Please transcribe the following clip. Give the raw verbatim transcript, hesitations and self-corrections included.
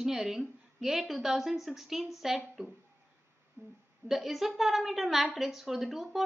Engineering, GATE two thousand sixteen Set two. The Z parameter matrix for the two-port